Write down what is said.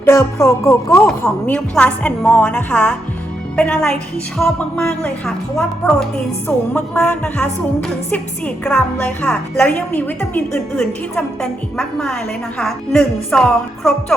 The Pro Go Go ของ Meal Plus and More นะคะ เป็นอะไรที่ชอบมาก ๆ เลยค่ะ เพราะว่าโปรตีนสูงมาก ๆ นะคะ สูงถึง 14 กรัมเลยค่ะ แล้วยังมีวิตามินอื่น ๆ ที่จำเป็นอีกมากมายเลยนะคะ 1 ซองครบจบ